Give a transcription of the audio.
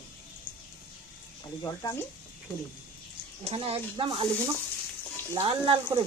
তাহলে জলটা আমি ফেলে দিই। এখানে একদম আলুগুলো লাল লাল করে।